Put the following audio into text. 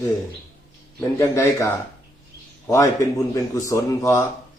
แม่นจั่งใดกะขอให้เป็นบุญเป็นกุศล เพราะ